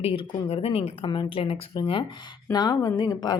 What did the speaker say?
இருக்குங்கிறத நீங்கள் கமெண்ட்டில் எனக்கு சொல்லுங்கள். நான் வந்து இங்கே.